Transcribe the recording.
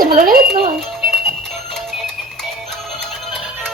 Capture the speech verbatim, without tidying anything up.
ভালো লেগেছে তোমার?